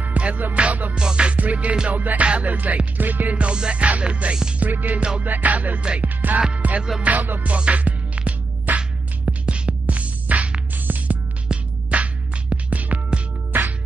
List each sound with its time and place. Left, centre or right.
0.0 s music: right
0.9 s music: centre
4.6 s music: right
7.5 s music: right